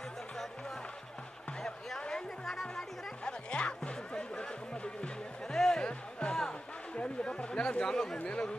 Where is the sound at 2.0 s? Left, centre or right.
Centre.